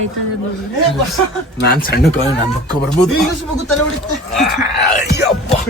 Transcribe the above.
ನಾನ್ ಸಣ್ಣ ನಾನು ಬಕ್ಕ ಬರ್ಬೋದು. ಅಯ್ಯಪ್ಪ.